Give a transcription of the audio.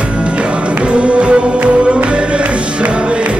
Jo, nor met üch do